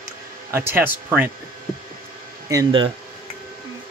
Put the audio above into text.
A test print in the